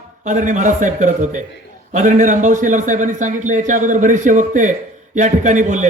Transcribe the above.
आदरणीय महाराज साहेब करत होते. आदरणीय रामभाऊ शेलार साहेबांनी सांगितलं, याच्या अगोदर बरेचसे वक्ते या ठिकाणी बोलले.